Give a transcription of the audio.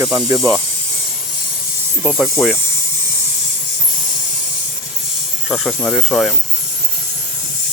Там біда. То такое. Ще щось нарішаємо.